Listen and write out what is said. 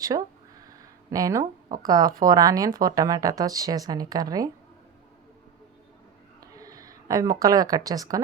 నేను ఒక 4 ఆనియన్ 4 టమాటాతో చేశాను ఈ కర్రీ. అవి ముక్కలుగా కట్ చేసుకొని.